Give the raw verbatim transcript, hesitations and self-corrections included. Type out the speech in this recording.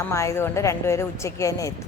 ആയതുകൊണ്ട് രണ്ടുപേരും ഉച്ചയ്ക്ക് തന്നെ എത്തും.